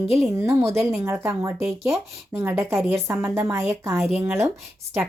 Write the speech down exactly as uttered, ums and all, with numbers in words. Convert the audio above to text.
ഇന്നു മുതൽ നിങ്ങൾക്ക് അങ്ങോട്ടേക്ക് നിങ്ങളുടെ കരിയർ സംബന്ധമായ കാര്യങ്ങളും സ്റ്റക്ക്.